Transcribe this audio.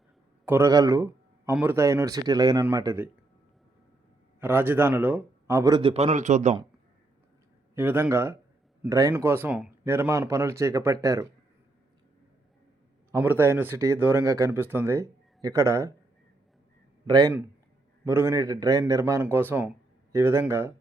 కురగల్లు అమృత university line అన్నమాట ఇది. రాజధానిలో అభివృద్ధి పనులు చూద్దాం. ఈ విధంగా డ్రైన్ కోసం నిర్మాణ పనులు చేపట్టారు. అమృత యూనివర్సిటీ దూరంగా కనిపిస్తుంది. ఇక్కడ డ్రైన్, మురుగునీటి డ్రైన్ నిర్మాణం కోసం ఈ విధంగా.